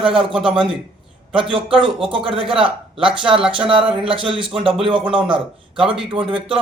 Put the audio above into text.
కాదు, కొంతమంది ప్రతి ఒక్కడు ఒక్కొక్కరి దగ్గర 1,00,000, 1.5 లక్షలు, 2 లక్షలు తీసుకొని డబ్బులు ఇవ్వకుండా ఉన్నారు. కాబట్టి ఇటువంటి వ్యక్తుల.